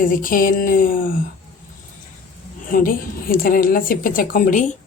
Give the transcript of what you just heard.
ಇದಕ್ಕೆ ಏನು ನೋಡಿ, ಈ ಥರ ಎಲ್ಲ ಸಿಪ್ಪೆ ತಕ್ಕೊಂಬಿಡಿ.